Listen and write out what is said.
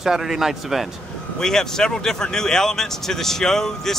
Saturday night's event? We have several different new elements to the show this